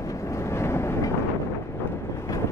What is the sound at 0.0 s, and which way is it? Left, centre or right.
Vehicle, left.